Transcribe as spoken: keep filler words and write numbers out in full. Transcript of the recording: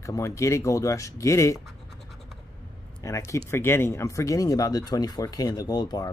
Come on, get it, Gold Rush. Get it. And I keep forgetting. I'm forgetting about the twenty-four K and the gold bar.